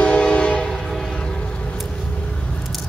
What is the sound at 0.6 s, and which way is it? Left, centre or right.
Train, centre.